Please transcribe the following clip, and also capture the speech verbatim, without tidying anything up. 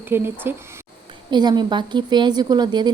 উঠিয়ে নিচ্ছি। এই যে আমি বাকি পেঁয়াজগুলো দিয়ে দিলাম।